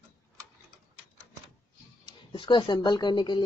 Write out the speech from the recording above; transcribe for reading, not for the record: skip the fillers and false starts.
इसको असेंबल करने के लिए।